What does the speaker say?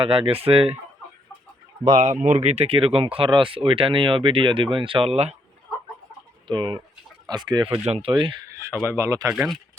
টাকা গেছে বা মুরগিতে কীরকম খরচ, ওইটা নিয়েও ভিডিও দিব ইনশাল্লাহ। তো আজকে এ পর্যন্তই, সবাই ভালো থাকেন।